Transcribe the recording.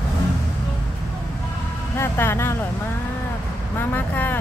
หน้าตาน่าอร่อยมาก มามาค่ะ